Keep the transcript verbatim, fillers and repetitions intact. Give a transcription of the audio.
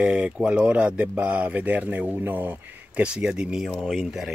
Qualora debba vederne uno che sia di mio interesse.